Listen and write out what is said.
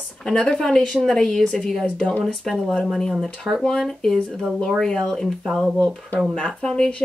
Another foundation that I use if you guys don't want to spend a lot of money on the Tarte one is the L'Oreal Infallible Pro Matte Foundation.